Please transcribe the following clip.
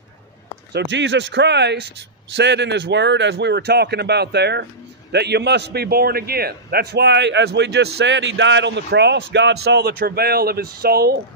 So Jesus Christ said in his word, as we were talking about there, that you must be born again. That's why, as we just said, he died on the cross. God saw the travail of his soul.